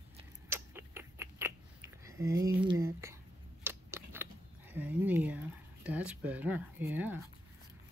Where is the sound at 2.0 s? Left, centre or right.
Centre.